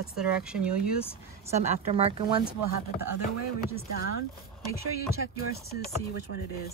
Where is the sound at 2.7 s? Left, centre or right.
Right.